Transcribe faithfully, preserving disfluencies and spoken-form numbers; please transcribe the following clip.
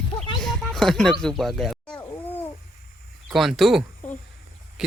नक्सु पा गया। कौन तू?